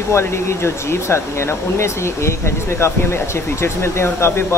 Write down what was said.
Quality की जो jeeps आती हैं ना, उनमें से ये एक है जिसमें काफ़ी हमें अच्छे फीचर्स मिलते हैं और काफ़ी।